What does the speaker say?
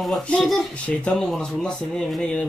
Bak Dur, dur. Şeytan numarası bunlar senin evine gelebilir.